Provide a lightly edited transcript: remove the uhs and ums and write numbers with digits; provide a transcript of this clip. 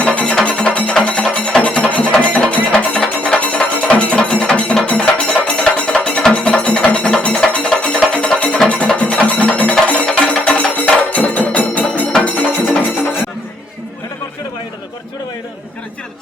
കുറച്ചുകൂടെ വൈഡ്, കുറച്ചുകൂടെ വൈഡ്.